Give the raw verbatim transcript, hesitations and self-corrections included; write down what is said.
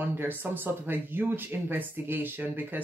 Under some sort of a huge investigation because